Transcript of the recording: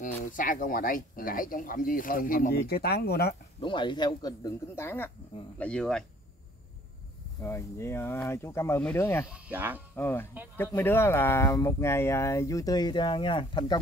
Xa ra ngoài đây, rải trong phạm vi thôi. Trong phạm vi cái tán của nó. Đúng rồi, theo đường kính tán á là vừa rồi. Rồi vậy chú cảm ơn mấy đứa nha. Dạ. Chúc mấy đứa là một ngày vui tươi nha, thành công.